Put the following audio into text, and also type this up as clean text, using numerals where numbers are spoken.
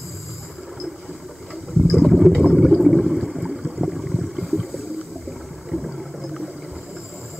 (no speech)